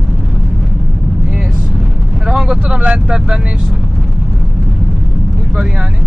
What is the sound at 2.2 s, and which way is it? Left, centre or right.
Vehicle, centre.